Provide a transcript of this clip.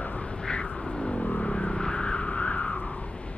(no speech)